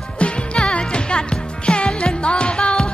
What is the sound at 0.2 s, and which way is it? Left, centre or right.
Music, left.